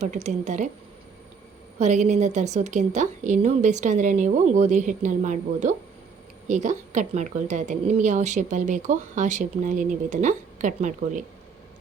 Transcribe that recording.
ಪಟ್ಟು ತಿಂತಾರೆ. ಹೊರಗಿನಿಂದ ತರಿಸೋದಕ್ಕಿಂತ ಇನ್ನೂ ಬೆಸ್ಟ್ ಅಂದರೆ ನೀವು ಗೋಧಿ ಹಿಟ್ಟಿನಲ್ಲಿ ಮಾಡ್ಬೋದು. ಈಗ ಕಟ್ ಮಾಡ್ಕೊಳ್ತಾ ಇದ್ದೀನಿ. ನಿಮ್ಗೆ ಯಾವ ಶೇಪಲ್ಲಿ ಬೇಕೋ ಆ ಶೇಪ್ನಲ್ಲಿ ನೀವು ಇದನ್ನು ಕಟ್ ಮಾಡ್ಕೊಳ್ಳಿ.